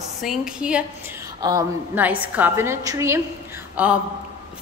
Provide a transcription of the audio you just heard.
Sink here, nice cabinetry.